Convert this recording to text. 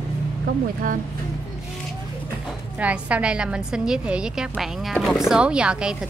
Có mùi thơm. Rồi sau đây là mình xin giới thiệu với các bạn một số giò cây thực.